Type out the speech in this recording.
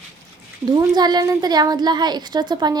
धुवून झाल्यानंतर यामधला हा एक्स्ट्राचं पाणी.